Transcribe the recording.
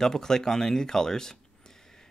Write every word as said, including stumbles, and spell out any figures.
Double click on any of the colors.